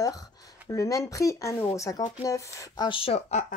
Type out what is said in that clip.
Le même prix, 1,59 €, achat à